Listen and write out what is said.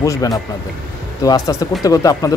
বসবেন আপনাদের। তো আস্তে আস্তে করতে করতে আপনাদের।